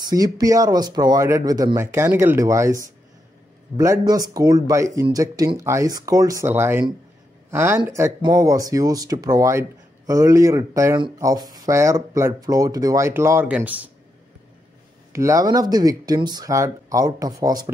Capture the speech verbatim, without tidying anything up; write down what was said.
C P R was provided with a mechanical device. Blood was cooled by injecting ice-cold saline, and ECMO was used to provide early return of fair blood flow to the vital organs. eleven of the victims had out-of-hospital